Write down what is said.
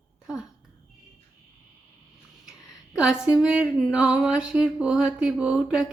থাক। কাসিমের 9 মাসের পোহাতি বউটাকে।